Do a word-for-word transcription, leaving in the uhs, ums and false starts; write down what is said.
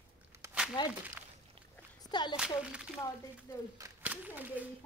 نرد. استعلى خولي كما وديت. زندگی.